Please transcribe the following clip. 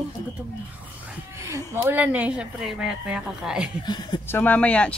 Gutom na ako. Maulan eh. Siyempre, maya't maya kakain. So mamaya,